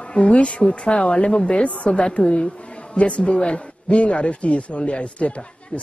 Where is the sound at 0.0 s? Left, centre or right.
Left.